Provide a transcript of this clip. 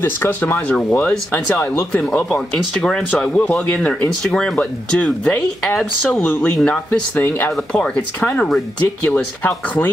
This customizer was until I looked them up on Instagram, so I will plug in their Instagram, but dude, they absolutely knocked this thing out of the park. It's kind of ridiculous how clean